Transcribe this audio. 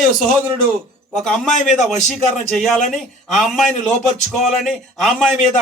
సహోదరుడు ఒక అమ్మాయి మీద వశీకరణ చేయాలని, ఆ అమ్మాయిని లోపరుచుకోవాలని, ఆ అమ్మాయి మీద.